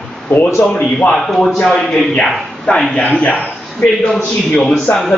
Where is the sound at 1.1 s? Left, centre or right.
Centre.